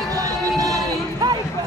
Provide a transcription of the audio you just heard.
Imidari.